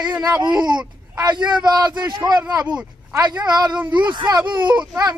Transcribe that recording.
نبود، اگه ورزشکار نبود، اگه مردم دوست نبود، من.